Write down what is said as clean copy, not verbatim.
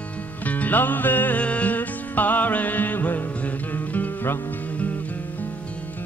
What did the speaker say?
Love is far away from me.